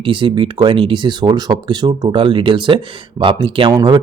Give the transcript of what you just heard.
ETC bitcoin, ETC soul সব কিছু total ডিটেলসে, বা আপনি কেমনভাবে।